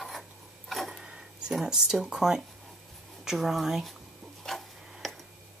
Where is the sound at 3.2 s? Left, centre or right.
Centre.